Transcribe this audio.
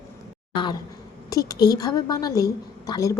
আর ঠিক এইভাবে বানালেই তালের।